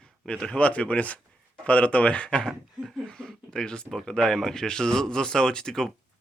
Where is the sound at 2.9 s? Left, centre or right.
Centre.